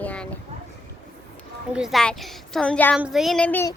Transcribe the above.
Yani. Güzel. Salıncağımızda yine bir.